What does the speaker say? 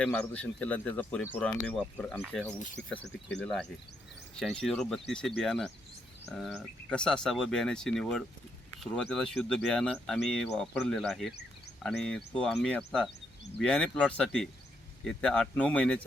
मार्गदर्शन केलं आणि त्याचा पुरेपूर आम्ही वापर आमच्या ह्या ऊस पिकासाठी केलेला आहे. 86032 हे बियाणं कसं असावं, बियाण्याची निवड, सुरुवातीला शुद्ध बियाणं आम्ही वापरलेलं आहे आणि तो आम्ही आता बियाणे प्लॉटसाठी येत्या 8-9 महिन्याच्या.